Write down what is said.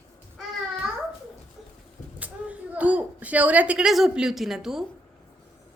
तू शौर्या तिकडे झोपली होती ना तू?